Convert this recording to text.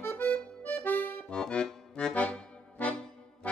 (no speech)